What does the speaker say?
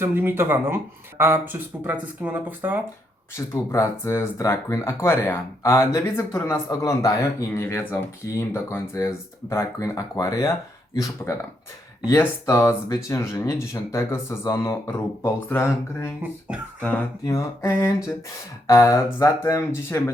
Limitowaną. A przy współpracy z kim ona powstała? Przy współpracy z Drag Queen Aquaria. A dla widzów, którzy nas oglądają i nie wiedzą, kim do końca jest Drag Queen Aquaria, już opowiadam. Jest to zwyciężynie 10. sezonu RuPaul's Drag Race Start Your Engine. A zatem dzisiaj